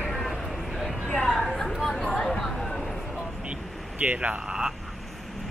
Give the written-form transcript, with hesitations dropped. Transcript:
ミッケラー。